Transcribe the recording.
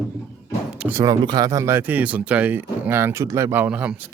สำหรับลูกค้าท่านใดที่สนใจงานชุดไล่เบานะครับ